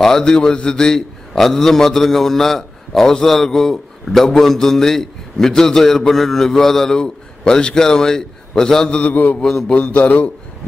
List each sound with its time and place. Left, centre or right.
0.0 s a man's voice: centre
9.1 s mantra: left
9.4 s a man's voice: centre
9.8 s a man's voice: left